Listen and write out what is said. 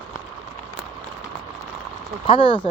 다 젖었어.